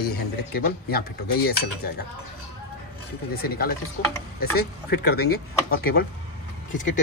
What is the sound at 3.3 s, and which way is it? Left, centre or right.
Speech, left.